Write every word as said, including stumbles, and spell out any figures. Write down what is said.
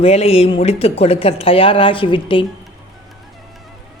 வேலையை முடித்து கொடுக்க தயாராகிவிட்டேன்.